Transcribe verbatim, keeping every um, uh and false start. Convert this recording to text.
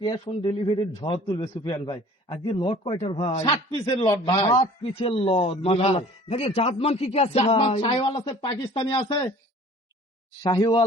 Cash on ডেলিভারির ঝড় তুলবে সুফিয়ান ভাই। আজকে লট কয়টার ভাই? সাত পিসের লট ভাই। সাত পিসের লট, মাশাআল্লাহ। ভাই, জাতমান কি কি আছে ভাই? জাতমান শাহিওয়াল আছে, পাকিস্তানি আছে। শাহিওয়াল।